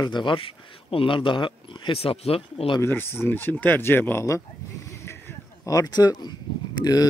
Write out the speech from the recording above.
De var. Onlar daha hesaplı olabilir sizin için. Tercihe bağlı. Artı.